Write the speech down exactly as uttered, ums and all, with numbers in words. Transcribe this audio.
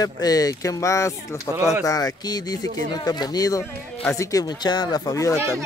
Eh, ¿qué más? Las patojas están aquí, dice que nunca han venido. Así que mucha, la Fabiola también.